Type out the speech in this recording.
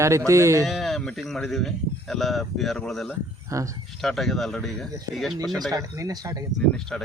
ಯಾವ ರೀತಿ? ಮೀಟಿಂಗ್ ಮಾಡಿದ್ದೀವಿ ಎಲ್ಲ PRಗಳದೆಲ್ಲ. ಸ್ಟಾರ್ಟ್ ಆಗ್ಯದ ಆಲ್ರೆಡಿ. ಈಗ ಎಷ್ಟು ಪರ್ಸೆಂಟ್? ನಿನ್ನೆ ಸ್ಟಾರ್ಟ್ ಆಗಿದೆ. ನಿನ್ನೆ ಸ್ಟಾರ್ಟ್.